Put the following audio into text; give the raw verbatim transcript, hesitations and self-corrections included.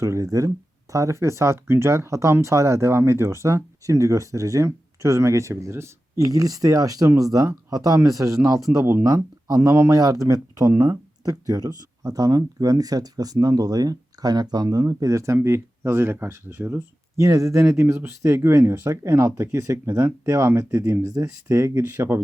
Ederim. Tarih ve saat güncel. Hatamız hala devam ediyorsa şimdi göstereceğim çözüme geçebiliriz. İlgili siteyi açtığımızda hata mesajının altında bulunan "Anlamama yardım et" butonuna tıklıyoruz. Hatanın güvenlik sertifikasından dolayı kaynaklandığını belirten bir yazıyla karşılaşıyoruz. Yine de denediğimiz bu siteye güveniyorsak en alttaki sekmeden devam et dediğimizde siteye giriş yapabiliriz.